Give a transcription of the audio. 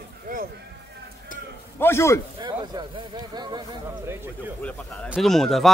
Bom, Júlio. Todo mundo, vai.